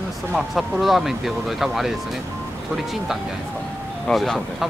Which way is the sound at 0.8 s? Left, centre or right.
Centre.